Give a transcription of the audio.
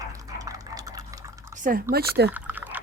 Все, бачите?